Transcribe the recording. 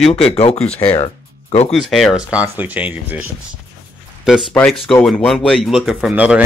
You look at Goku's hair. Goku's hair is constantly changing positions. The spikes go in one way, you look at from another